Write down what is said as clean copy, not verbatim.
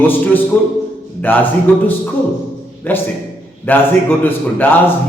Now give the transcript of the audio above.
Goes to school. Does he go to school? That's it. Does he go to school? Does